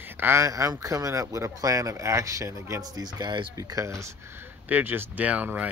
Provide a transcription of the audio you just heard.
I'm coming up with a plan of action against these guys because they're just downright.